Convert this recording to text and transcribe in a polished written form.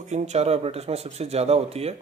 इन चारों एपरेटस में सबसे ज़्यादा होती है।